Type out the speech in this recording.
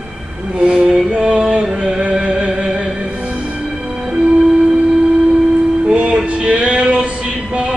Volare. O cielo si.